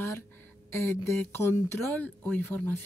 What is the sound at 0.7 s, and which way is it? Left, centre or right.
Speech, left.